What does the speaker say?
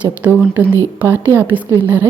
చెప్తూ ఉంటుంది. పార్టీ ఆఫీస్కి వెళ్ళారా?